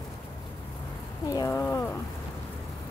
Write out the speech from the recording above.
Yog.